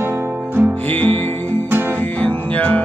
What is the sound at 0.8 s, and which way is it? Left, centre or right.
Music, left.